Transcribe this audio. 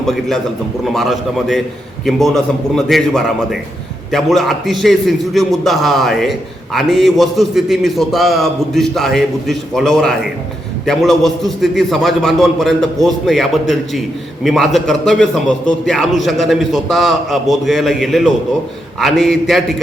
बघितलं असेल संपूर्ण महाराष्ट्रामध्ये किंबहुना संपूर्ण देशभरामध्ये. त्यामुळे अतिशय सेन्सिटिव्ह मुद्दा हा आहे आणि वस्तुस्थिती, मी स्वतः बुद्धिस्ट आहे, बुद्धिस्ट फॉलोवर आहे, त्यामुळं वस्तुस्थिती समाज बांधवांपर्यंत पोहोचणं याबद्दलची मी माझं कर्तव्य समजतो. त्या अनुषंगाने मी स्वतः बोधगयाला गेलेलो होतो आणि त्या ठिकाणी.